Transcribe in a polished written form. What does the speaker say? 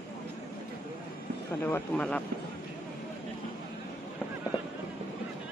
Pada waktu malam.